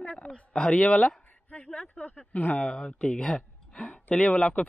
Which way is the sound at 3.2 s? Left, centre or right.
Centre.